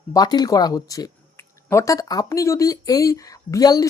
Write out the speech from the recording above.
বাতিল করা হচ্ছে। অর্থাৎ আপনি যদি এই 42